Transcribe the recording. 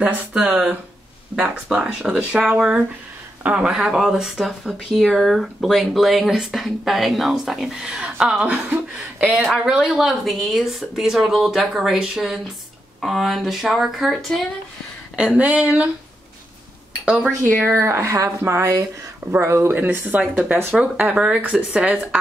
That's the backsplash of the shower. I have all the stuff up here, bling bling, this thing, bang, no second. And I really love these. These are little decorations on the shower curtain. And then over here I have my robe, and this is like the best robe ever because it says